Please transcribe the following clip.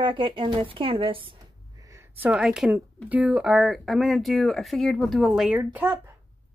Bracket and this canvas so I can do our, I figured we'll do a layered cup.